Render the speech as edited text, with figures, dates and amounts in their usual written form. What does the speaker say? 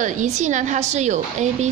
仪器呢，它是有 A、B。